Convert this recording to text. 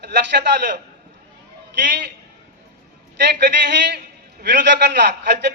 लक्षात आलं की ते कधीही विरोधकांना खालच्या.